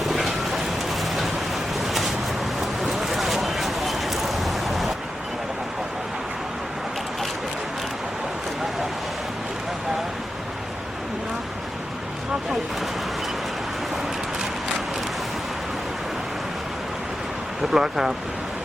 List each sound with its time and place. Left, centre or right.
0.0 s vehicle: centre
2.6 s a sound: centre
17.6 s speech: centre